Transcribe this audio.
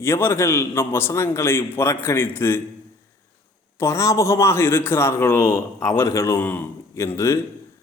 எவர்கள் நம் வசனங்களை புறக்கணித்து பராமுகமாக இருக்கிறார்களோ அவர்களும் என்று.